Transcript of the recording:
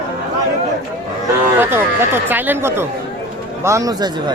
কত কত চাইলেন? কত? 52 চাইছি ভাই।